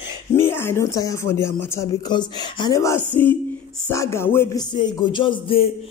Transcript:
Me, I don tire for their matter because I never see saga wey be say e go just dey.